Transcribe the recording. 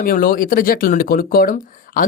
సమయంలో ఇతర జట్ల నుండి కొనుక్కోవడం.